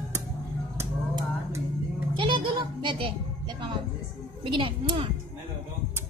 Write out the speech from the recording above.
Coba lihat dulu, lihat deh, lihat mama. Begini.